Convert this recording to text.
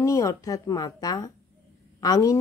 অর্থাৎ মাতা, আঙিনা।